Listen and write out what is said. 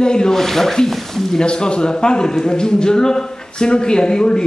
Lei lo partì di nascosto dal padre per raggiungerlo, se non che arrivò lì.